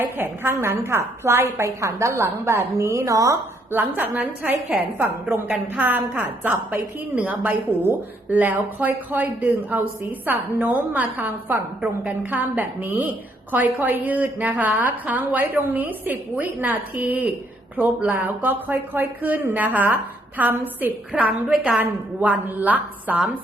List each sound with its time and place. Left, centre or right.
0.0 s a woman's voice: right
3.7 s a woman's voice: right